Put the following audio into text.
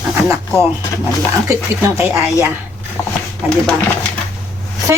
Ang anak ko. Diba? Ang cute-cute ng kay Aya. Diba? So,